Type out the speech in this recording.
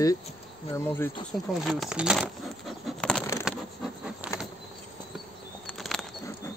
Il a mangé tout son candy aussi.